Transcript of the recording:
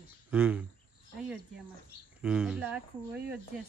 અયોધ્યામાં. એટલે આખું અયોધ્યા.